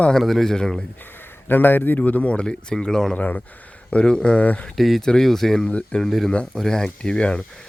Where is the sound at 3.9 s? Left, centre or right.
Centre.